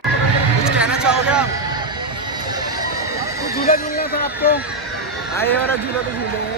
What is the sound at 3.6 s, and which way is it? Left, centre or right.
Speech, left.